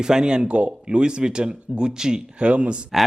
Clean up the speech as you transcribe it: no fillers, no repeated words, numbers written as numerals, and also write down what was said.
Tiffany and Co, Louis Vuitton, Gucci, Hermes,